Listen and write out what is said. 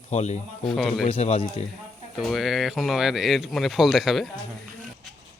ফলে কবুতর ফলে। পড়েছে বাজিতে। তো এখন এর মানে ফল দেখাবে।